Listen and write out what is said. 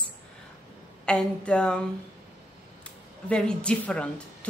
and very different to